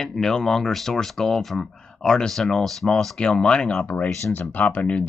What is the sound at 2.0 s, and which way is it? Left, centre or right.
Speech, centre.